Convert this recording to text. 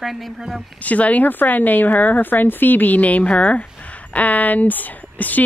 Friend name her though. She's letting her friend name her, her friend Phoebe name her. And she